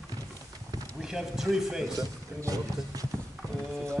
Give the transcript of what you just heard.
We have three phases.